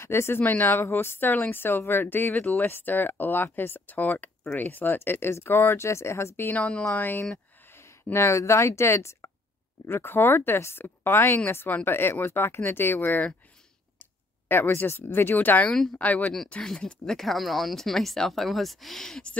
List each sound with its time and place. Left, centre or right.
0.0 s speech: left
0.4 s speech: left
6.5 s speech: left
7.0 s speech: left
7.7 s speech: left
9.8 s speech: left
14.5 s speech: left
16.6 s speech: centre